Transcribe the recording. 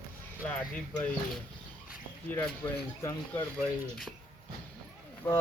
પેલા અજીતભાઈ, ચિરાગભાઈ, શંકરભાઈ.